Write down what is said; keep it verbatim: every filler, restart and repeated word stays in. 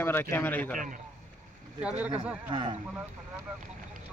Camera camera ही करा. Camera कसा? हां.